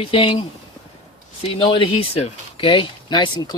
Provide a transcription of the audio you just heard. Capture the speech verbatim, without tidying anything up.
Everything, see, no adhesive, okay? Nice and clean.